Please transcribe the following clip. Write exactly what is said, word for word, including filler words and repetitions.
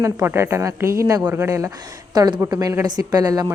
ನಾನು ಪೊಟ್ಯಾಟೋನ ಕ್ಲೀನಾಗಿ ಹೊರಗಡೆ ಎಲ್ಲ ತೊಳೆದ್ಬಿಟ್ಟು ಮೇಲ್ಗಡೆ ಸಿಪ್ಪೆಲೆಲ್ಲ.